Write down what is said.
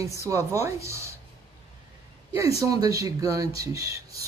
Sua voz? E as ondas gigantes?